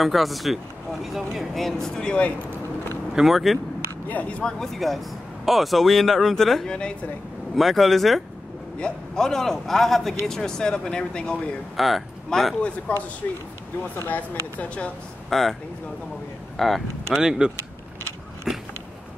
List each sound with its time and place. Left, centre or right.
0.0 s speech: centre
3.2 s speech: centre
4.1 s speech: left
4.4 s speech: centre
4.7 s speech: centre
7.5 s speech: centre
8.7 s speech: centre
11.7 s speech: centre
12.9 s speech: left
15.2 s speech: centre
16.5 s speech: centre
17.2 s speech: centre
18.5 s a sound: centre